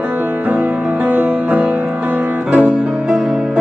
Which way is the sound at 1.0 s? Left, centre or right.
Right.